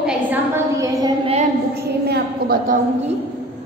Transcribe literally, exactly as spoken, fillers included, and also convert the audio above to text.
Example दिए हैं, मैं बुक ही में आपको बताऊंगी।